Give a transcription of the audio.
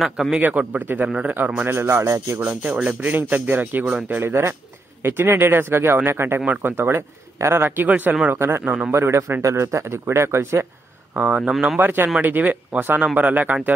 ಕಮ್ಮಿಗೆ ಕೊಟ್ಬಿಡ್ತಿದ್ದಾರೆ ನೋಡ್ರಿ. ಅವ್ರ ಮನೇಲೆಲ್ಲ ಹಳೆ ಹಕ್ಕಿಗಳಂತೆ, ಒಳ್ಳೆ ಬ್ರೀಡಿಂಗ್ ತೆಗ್ದಿರೋ ಹಕ್ಕಿಗಳು ಅಂತ ಹೇಳಿದ್ದಾರೆ. ಹೆಚ್ಚಿನ ಡೀಟೇಲ್ಸ್ಗಾಗಿ ಅವನೇ ಕಾಂಟ್ಯಾಕ್ಟ್ ಮಾಡ್ಕೊಂಡು ತಗೊಳ್ಳಿ. ಯಾರು ಹಕ್ಕಿಗಳು ಸೆಲ್ ಮಾಡ್ಬೇಕಂದ್ರೆ ನಾವು ನಂಬರ್ ವಿಡಿಯೋ ಫ್ರಂಟಲ್ಲಿ ಇರುತ್ತೆ, ಅದಕ್ಕೆ ವಿಡಿಯೋ ಕಳಿಸಿ. ನಮ್ಮ ನಂಬರ್ ಚೇಂಜ್ ಮಾಡಿದ್ದೀವಿ, ಹೊಸ ನಂಬರಲ್ಲೇ ಕಾಣ್ತಾ.